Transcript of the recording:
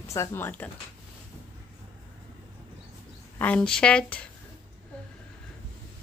అనమాట. And shirt.